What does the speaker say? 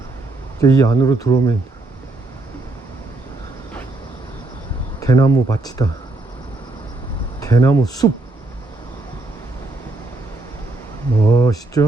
이제 이 안으로 들어오면 대나무 밭이다. 대나무 숲. 멋있죠?